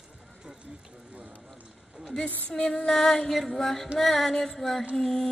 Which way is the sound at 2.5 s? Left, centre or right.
Left.